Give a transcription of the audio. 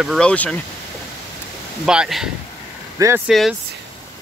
Erosion, but this is